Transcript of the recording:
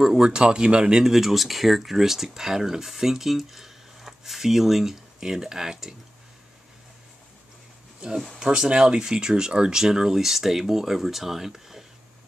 We're talking about an individual's characteristic pattern of thinking, feeling, and acting. Personality features are generally stable over time.